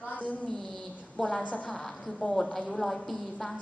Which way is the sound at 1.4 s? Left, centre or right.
Left.